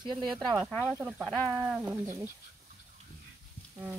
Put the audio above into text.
Yo trabajaba solo parada, me mantenía.